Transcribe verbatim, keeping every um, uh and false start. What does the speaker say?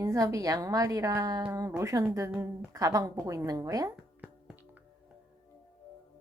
민섭이 양말이랑 로션 든 가방 보고 있는 거야?